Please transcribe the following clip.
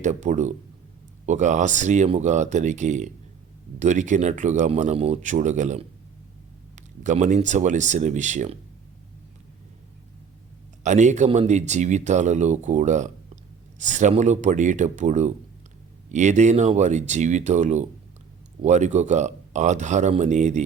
టప్పుడు ఒక ఆశ్రయముగా అతనికి దొరికినట్లుగా మనము చూడగలం. గమనించవలసిన విషయం, అనేక మంది జీవితాలలో కూడా శ్రమలు పడేటప్పుడు ఏదైనా వారి జీవితంలో వారికి ఒక ఆధారం అనేది.